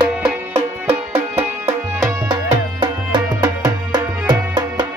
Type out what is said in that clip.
(no speech)